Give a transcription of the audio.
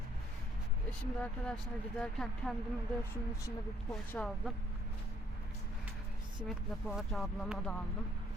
Şimdi arkadaşlar giderken kendime de şunun içinde bir poğaça aldım. Simitle poğaça ablama da aldım.